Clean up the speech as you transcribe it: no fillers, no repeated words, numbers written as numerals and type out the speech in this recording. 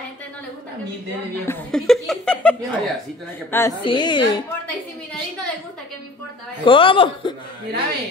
La gente no le gusta que me importa. Viejo. Ay, así tenés que pensar. Así. No importa, y si mi nariz no le gusta, ¿qué me importa? ¿Cómo? Mira, ve.